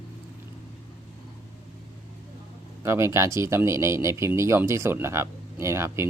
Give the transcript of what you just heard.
ก็เป็นการชี้ตำหนิในพิมพ์นิยมที่สุดนะครับนี่นะครับพิมพ์